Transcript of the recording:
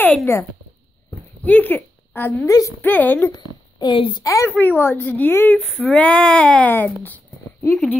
You can, and this bin is everyone's new friend. You can do.